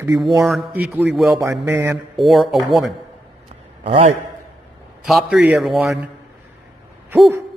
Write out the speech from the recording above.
Can be worn equally well by man or a woman. All right, top three, everyone. Whew.